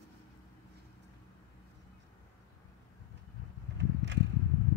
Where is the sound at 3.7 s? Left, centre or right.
Right.